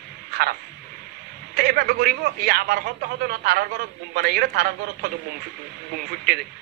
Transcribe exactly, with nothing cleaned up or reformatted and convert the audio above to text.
খারাপ। তো এভাবে করিব। ই আবার হদ হদ না তারার ঘরত বুম বানাই গেলে তারার ঘরত হদ বুম বুম ফুটতে দে।